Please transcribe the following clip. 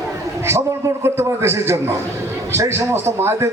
সমর্পণ করতে পারে দেশের জন্য, সেই সমস্ত মায়েদের।